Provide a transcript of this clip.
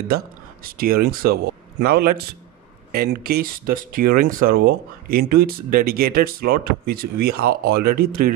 The steering servo. Now let's encase the steering servo into its dedicated slot, which we have already 3D.